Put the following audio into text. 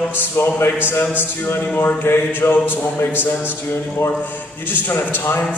Won't make sense to you anymore. Gay jokes won't make sense to you anymore. You just don't have time.